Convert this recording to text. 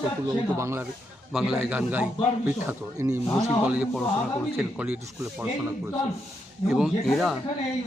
প্রফুল্লবাবু তো বাংলায় গান গাই বিখ্যাত। ইনি মহসিন কলেজে পড়াশোনা করেছেন, কলেজ স্কুলে পড়াশোনা করেছেন এবং এরা।